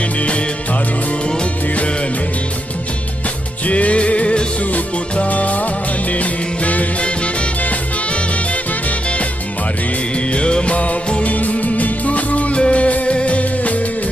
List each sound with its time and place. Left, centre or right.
0.0 s music: left
3.6 s music: left
4.6 s music: left